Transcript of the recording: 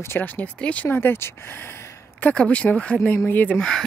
Вчерашняя встреча на даче. Как обычно, в выходные мы едем.